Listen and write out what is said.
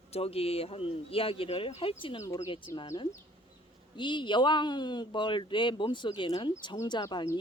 저기 한 이야기를 할지는 모르겠지만은 이 여왕벌의 몸속에는 정자방이.